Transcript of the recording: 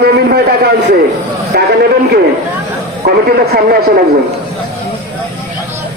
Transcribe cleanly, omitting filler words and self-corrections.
মমিন ভাই টাকা আনছে, টাকা নেবেন কে? কমিটির লোক সামনে আসেন একজন।